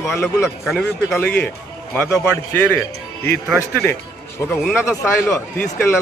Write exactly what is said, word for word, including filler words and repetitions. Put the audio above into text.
వాళ్ళకు కూడా కనువిప్పి కలిగి మాతో పాటు చేరి ఈ ట్రస్ట్ని ఒక ఉన్నత స్థాయిలో తీసుకెళ్ళాలి.